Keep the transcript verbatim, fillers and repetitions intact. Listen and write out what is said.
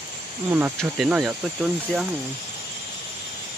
Muốn nó cho tiền nó giờ tôi chôn xe.